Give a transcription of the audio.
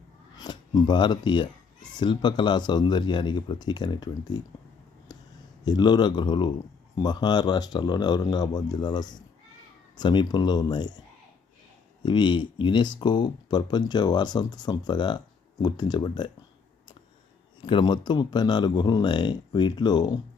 భారతీయ శిల్పకళా సౌందర్యానికి ప్రతీక అయినటువంటి ఎల్లోరా గుహలు మహారాష్ట్రలోని ఔరంగాబాద్ జిల్లాల సమీపంలో ఉన్నాయి. ఇవి యునెస్కో ప్రపంచ వారసత్వ సంస్థగా గుర్తించబడ్డాయి. ఇక్కడ మొత్తం 34 గుహలు ఉన్నాయి. వీటిలో